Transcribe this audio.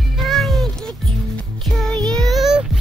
I get to you.